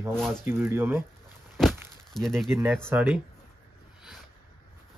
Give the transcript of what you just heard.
दिखाऊँ आज की वीडियो में। ये देखिए नेक्स्ट साड़ी।